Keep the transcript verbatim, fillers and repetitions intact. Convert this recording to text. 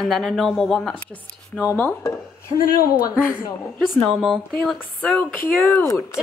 And then a normal one that's just normal. And then a normal one that's just normal. Just normal. They look so cute.